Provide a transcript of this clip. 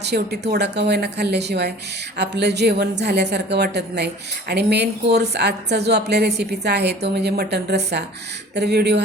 शेवटी थोडा का होईना खाल्ल्याशिवाय आपलं जेवण झाल्यासारखं वाटत नाही. आणि मेन कोर्स आजचा जो आपल्या रेसिपीचा आहे तो म्हणजे मटण रस्सा. तर व्हिडिओ.